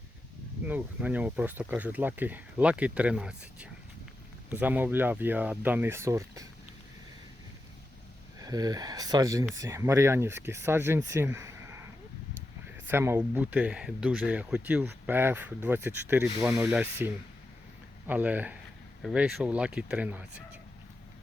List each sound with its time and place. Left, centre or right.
0.7 s speech: centre
8.4 s speech: centre
12.9 s speech: centre